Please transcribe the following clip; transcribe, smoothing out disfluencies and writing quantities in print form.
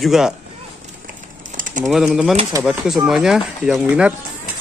Juga. Semoga teman-teman, sahabatku semuanya yang minat.